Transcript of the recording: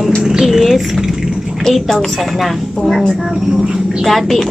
Is 8,000 na. Kung dati.